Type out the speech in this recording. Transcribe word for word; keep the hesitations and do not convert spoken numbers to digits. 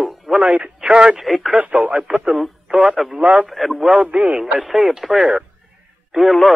When I charge a crystal, I put the thought of love and well-being. I say a prayer. Dear Lord,